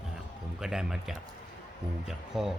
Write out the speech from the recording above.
นะผมก็ได้มาจาก ปู่จากพ่อ